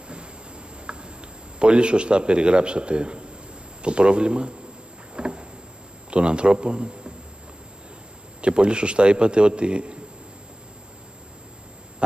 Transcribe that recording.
Πολύ σωστά περιγράψατε το πρόβλημα των ανθρώπων και πολύ σωστά είπατε ότι